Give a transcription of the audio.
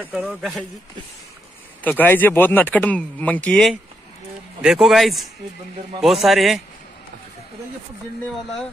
करो गाइस। तो गाइस ये बहुत नटखट मंकी है, देखो गाइस बहुत सारे हैं। गिरने वाला है।